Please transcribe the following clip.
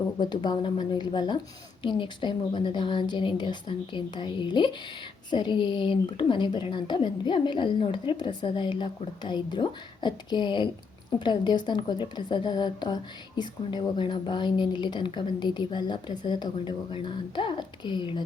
ಹೋಗೋದು, ಭಾವನಮ್ಮನೂ ಇಲ್ವಲ್ಲ, ಇನ್ನು ನೆಕ್ಸ್ಟ್ ಟೈಮ್ ಹೋಗೋಣ ಆಂಜನೇಯನ ದೇವಸ್ಥಾನಕ್ಕೆ ಅಂತ ಹೇಳಿ ಸರಿ ಅಂದ್ಬಿಟ್ಟು ಮನೆಗೆ ಬರೋಣ ಅಂತ ಬಂದ್ವಿ. ಆಮೇಲೆ ಅಲ್ಲಿ ನೋಡಿದ್ರೆ ಪ್ರಸಾದ ಎಲ್ಲ ಕೊಡ್ತಾಯಿದ್ರು. ಅದಕ್ಕೆ ದೇವಸ್ಥಾನಕ್ಕೆ ಹೋದರೆ ಪ್ರಸಾದ ಇಸ್ಕೊಂಡೇ ಹೋಗೋಣ ಬಾ, ಇನ್ನೇನು ಇಲ್ಲಿ ತನಕ ಬಂದಿದ್ದೀವಲ್ಲ, ಪ್ರಸಾದ ತೊಗೊಂಡೇ ಹೋಗೋಣ ಅಂತ ಅದಕ್ಕೆ ಹೇಳಿದ್ಲು.